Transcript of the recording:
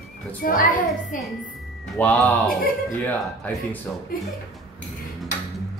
So That's why. I have sense. Wow. Yeah, I think so.